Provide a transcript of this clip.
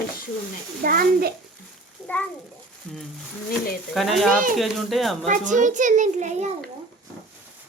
ఫ్రెష్గా ఉన్నాయి. దాందే దాందే. అన్నీ లేత. కానీ హాఫ్ కేజీ ఉంటాయి అమ్మ, చూడు. పచ్చిమిర్చి ఇంట్లో వేయాలి.